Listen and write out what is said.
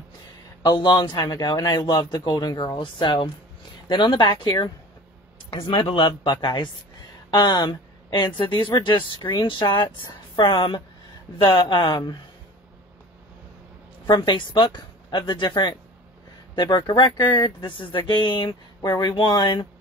A long time ago, and I loved the Golden Girls. So then on the back here is my beloved Buckeyes. And so these were just screenshots from Facebook of the different, they broke a record, this is the game where we won.